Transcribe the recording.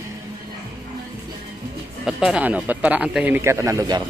Ba't parang ano? Ba't parang ang tahimik yata ng lugar?